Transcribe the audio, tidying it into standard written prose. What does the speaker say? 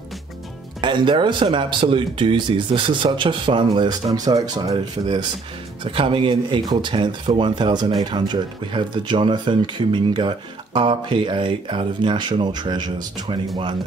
And there are some absolute doozies. This is such a fun list. I'm so excited for this. So coming in equal 10th for 1,800, we have the Jonathan Kuminga RPA out of National Treasures 21.